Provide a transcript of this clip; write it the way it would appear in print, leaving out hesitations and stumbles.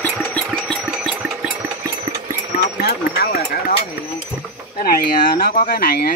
Ốc nhớt mà tháo ra cỡ đó thì cái này nó có cái này.